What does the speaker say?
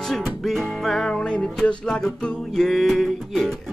To be found, ain't it just like a fool, yeah, yeah.